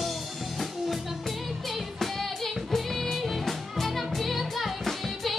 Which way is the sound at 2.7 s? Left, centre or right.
Centre.